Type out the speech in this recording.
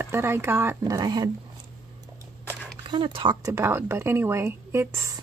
That I got and that I had kind of talked about, but anyway, it's